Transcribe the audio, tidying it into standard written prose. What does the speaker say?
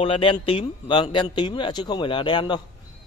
Là đen tím, vâng, đen tím đấy chứ không phải là đen đâu.